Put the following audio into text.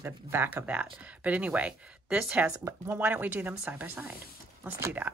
The back of that. But anyway, this has, well, why don't we do them side by side? Let's do that.